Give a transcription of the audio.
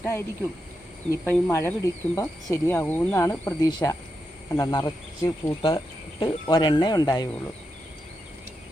ആയിരിക്കും. ഇനിയിപ്പം ഈ മഴ പിടിക്കുമ്പോൾ ശരിയാകുമെന്നാണ് പ്രതീക്ഷ. എന്താ നിറച്ച് പൂത്തിട്ട് ഒരെണ്ണേ ഉണ്ടായുള്ളൂ.